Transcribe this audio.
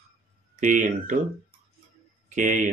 P into K.